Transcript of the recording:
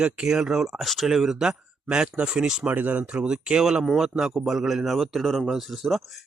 KL Rahul Australia ವಿರುದ್ಧ ಮ್ಯಾಚ್ನ finish ಮಾಡಿದ್ದಾರೆ ಅಂತ ಹೇಳ್ಬೋದು. ಕೇವಲ 34 ಬಾಲ್ಗಳಲ್ಲಿ 42 ರನ್ಗಳನ್ನು ಸಿಡಿಸಿದ್ರು.